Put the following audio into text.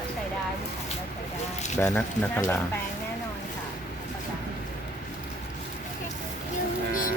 ใช้ได้ผู้ชายก็ใช้ได้ แบรนด์นักลา แปลงแน่นอนค่ะรับประกัน